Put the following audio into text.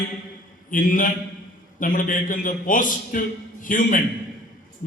ഇന്ന് നമ്മൾ കേൾക്കുന്നത് പോസ്റ്റ് ഹ്യൂമൻ.